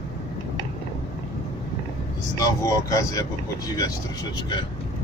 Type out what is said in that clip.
Znowu okazja popodziwiać troszeczkę.